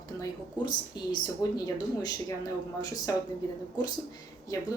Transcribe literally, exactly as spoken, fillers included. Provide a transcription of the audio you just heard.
На його курс, і сьогодні я думаю, що я не обмежуся одним єдиним курсом. Я буду.